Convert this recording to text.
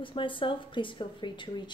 With myself, please feel free to reach